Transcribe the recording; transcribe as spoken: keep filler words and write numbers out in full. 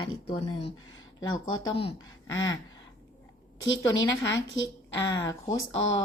อีกตัวหนึ่งเราก็ต้องอ่า คลิกตัวนี้นะคะ คลิกอ่า close all.